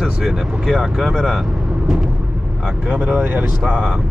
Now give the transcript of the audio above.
Vocês verem, né? Porque a câmera ela está